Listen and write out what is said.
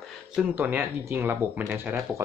ซึ่งตัวเนี้ยจริงๆ ระบบมันยังใช้ได้ปก